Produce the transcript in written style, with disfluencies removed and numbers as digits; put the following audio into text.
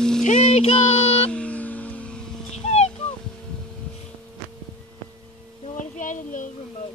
Take off! Take off! No, what if you had a little remote?